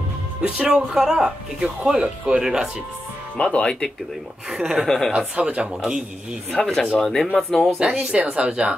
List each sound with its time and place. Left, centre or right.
0.4 s speech: centre
3.3 s speech: centre
4.5 s speech: centre
4.8 s speech: centre
5.1 s speech: right
5.8 s speech: centre
6.5 s speech: centre
7.9 s speech: centre